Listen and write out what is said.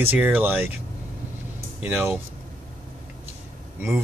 Here, like, you know, move.